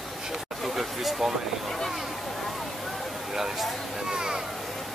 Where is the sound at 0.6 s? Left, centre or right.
Centre.